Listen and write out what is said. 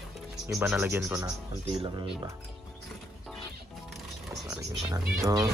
Iba nalagyan ko na. Konti lang yung iba. Lalagyan pa natin to.